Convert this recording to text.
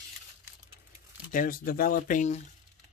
There's developing.